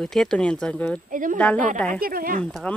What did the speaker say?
Thế tụi mình giờ cái đa lâu đây. Ừ, ta.